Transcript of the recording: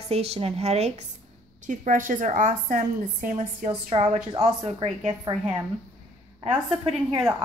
Relaxation and headaches. Toothbrushes are awesome. The stainless steel straw, which is also a great gift for him. I also put in here the